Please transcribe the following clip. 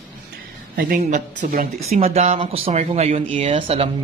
I think sobrang si Madam, ang customer ko ngayon is, alam.